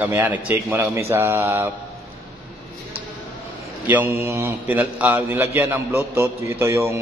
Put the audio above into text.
Kami ha, nag-check muna kami sa yung nilagyan ng Bluetooth. Ito yung